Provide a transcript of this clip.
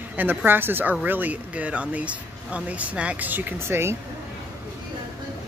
And the prices are really good on these snacks, as you can see.